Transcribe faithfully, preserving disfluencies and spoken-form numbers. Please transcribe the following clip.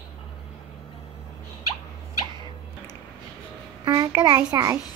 Arkadaşlar.